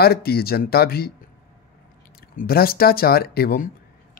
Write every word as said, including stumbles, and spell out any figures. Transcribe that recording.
भारतीय जनता भी भ्रष्टाचार एवं।